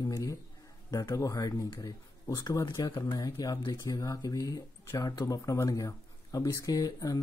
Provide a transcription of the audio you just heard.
मेरी डाटा को हाइड नहीं करे। उसके बाद क्या करना है कि आप देखिएगा कि भी चार्ट तो अपना बन गया। अब इसके अंदर।